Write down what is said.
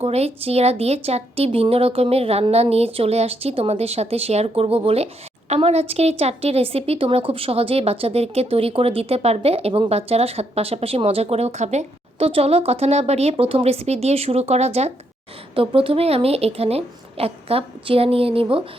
করে চিড়া দিয়ে চারটি ভিন্ন রকমের রান্না নিয়ে চলে আসছি তোমাদের সাথে শেয়ার করব বলে। আমার আজকের এই চারটি রেসিপি তোমরা খুব সহজেই বাচ্চাদেরকে তৈরি করে দিতে পারবে এবং বাচ্চারা পাশাপাশি মজা করেও খাবে। তো চলো কথা না বাড়িয়ে প্রথম রেসিপি দিয়ে শুরু করা যাক। তো প্রথমে আমি এখানে 1 কাপ চিড়া নিয়ে নিব।